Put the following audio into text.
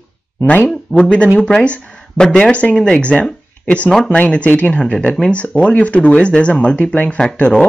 9 would be the new price, but they are saying in the exam it's not 9, it's 1800. That means all you have to do is there's a multiplying factor